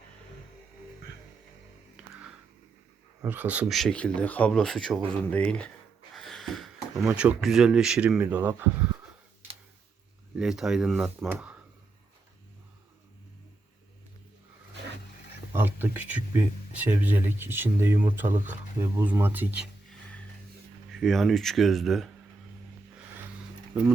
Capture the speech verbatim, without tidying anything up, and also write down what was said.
Arkası bu şekilde. Kablosu çok uzun değil. Ama çok güzel ve şirin bir dolap. Led aydınlatma. Altta küçük bir sebzelik, içinde yumurtalık ve buzmatik. Şu yan üç gözlü.